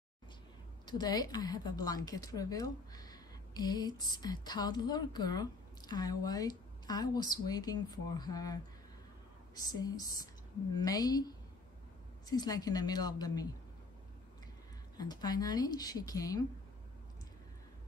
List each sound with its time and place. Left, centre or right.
0.8 s a woman's voice: centre
9.7 s a woman's voice: centre
15.0 s a woman's voice: centre